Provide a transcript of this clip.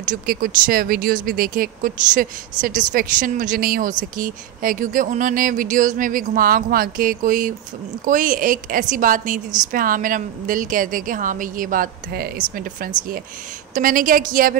YouTube के कुछ videos भी देखे, कुछ सेटिस्फेक्शन मुझे नहीं हो सकी है, क्योंकि उन्होंने वीडियोस में भी घुमा घुमा के कोई एक ऐसी बात नहीं थी जिस पे हाँ मेरा दिल कह दे कि हाँ भाई ये बात है, इसमें डिफरेंस ये है। तो मैंने क्या किया, फिर।